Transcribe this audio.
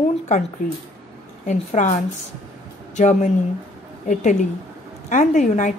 Own country, in France, Germany, Italy, and the United.